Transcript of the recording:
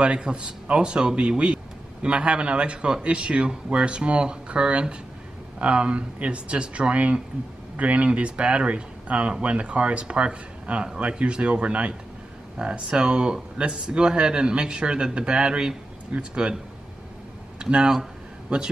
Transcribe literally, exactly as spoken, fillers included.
But it could also be weak. You might have an electrical issue where a small current um, is just drawing, draining this battery uh, when the car is parked, uh, like usually overnight. Uh, so let's go ahead and make sure that the battery is good. Now, what you